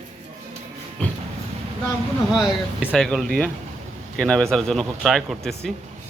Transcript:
এই সাইকেল দিয়ে কেনা বেচার জন্য খুব ট্রাই করতেছি।